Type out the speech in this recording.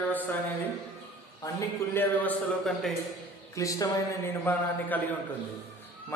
వ్యవస్థ అనేది అన్ని కుల్య వ్యవస్థల కంటే క్లిష్టమైన నిర్మాణాన్ని కలిగి ఉంటుంది.